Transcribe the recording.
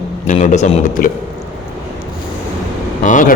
ഞങ്ങളുടെ സമൂഹത്തിൽ. ആ.